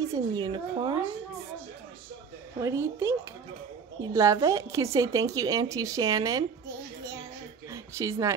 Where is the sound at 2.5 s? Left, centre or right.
Centre.